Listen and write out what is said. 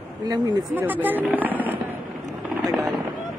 Ilang minutes daw ba yan? Matagal na. Tagal.